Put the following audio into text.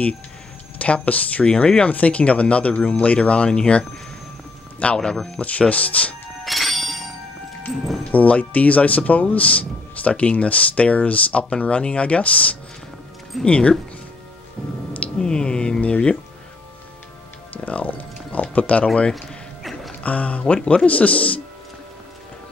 Tapestry, or maybe I'm thinking of another room later on in here. Ah, whatever. Let's just light these, I suppose. Start getting the stairs up and running, I guess. Here. And there you go. I'll put that away. What is this?